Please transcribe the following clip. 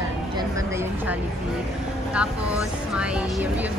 Diyan banda yung Jollibee. Tapos may Rio.